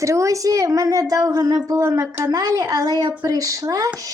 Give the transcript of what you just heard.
Друзі, мене довго не було на каналі, але я прийшла.